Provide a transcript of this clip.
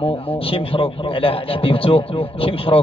شي محروق على حبيبته، شي محروق.